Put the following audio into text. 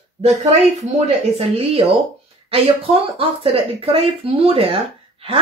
De kreeftmoeder is een Leo. En je komt achter dat de kreeftmoeder.